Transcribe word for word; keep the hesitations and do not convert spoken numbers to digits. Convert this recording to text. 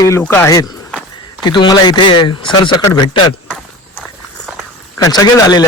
लोक आहेत ती तुम्हाला इथे सरसकट भेटतात, कारण सगळे झालेले.